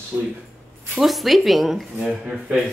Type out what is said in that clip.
Sleep. Who's sleeping? Yeah, your face.